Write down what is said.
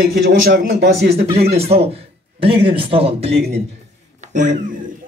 Ошағымның бас иесini білегінен ұстап ал, білегінен ұстап ал, білегінен.